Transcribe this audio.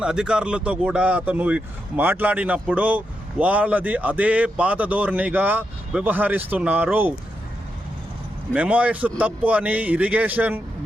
అధికారులతో కూడా అతను మాట్లాడినప్పుడు వాళ్ళది అదే పాత ధోరణిగా వ్యవహరిస్తున్నారు. మెమోయిర్స్ తప్పు అని ఇరిగేషన్